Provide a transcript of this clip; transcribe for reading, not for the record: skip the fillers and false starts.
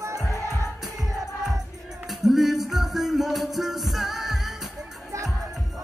Leaves nothing more to say.